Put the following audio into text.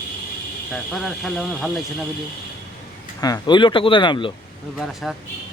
তারপর আর খেললাম না, ভালো লাগছে না বলে। হ্যাঁ, ওই লোকটা কোথায় নামলো? ওই বারাসাত।